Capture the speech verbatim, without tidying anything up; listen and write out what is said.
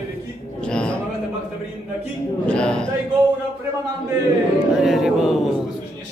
Джай. Самавета Бхакта Врінда кі. Джай. Тай Гаура Премананде. Харі Харібол.